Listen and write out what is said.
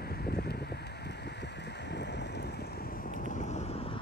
(no speech)